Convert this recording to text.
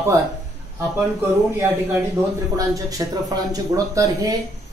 वापर आपण करून या ठिकाणी दोन त्रिकोणांच्या क्षेत्रफळांचे गुणोत्तर हे.